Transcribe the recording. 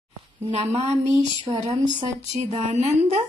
नमामीश्वरं सच्चिदानंद।